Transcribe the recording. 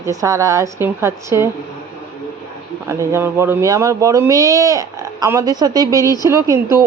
যে সারা আইসক্রিম খাচ্ছে। আর এই যে আমার বড় মেয়ে আমাদের সাথেই বেরিয়েছিল, কিন্তু।